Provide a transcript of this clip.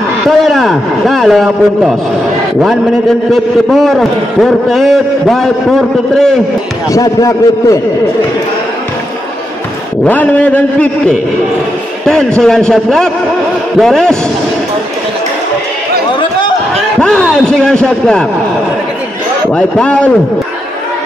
Tumira. 2 puntos. 1 minute and 54. 48 by 43. Shot clock 15. 1 minute and 50. 10 second shot clock. Flores. 5 second shot clock. White foul.